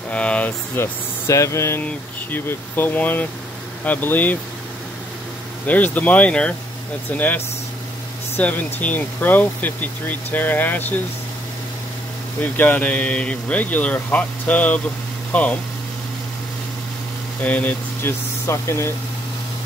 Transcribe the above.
This is a 7 cubic foot one, I believe. There's the miner. That's an S17 Pro, 53 terahashes. We've got a regular hot tub pump, and it's just sucking it.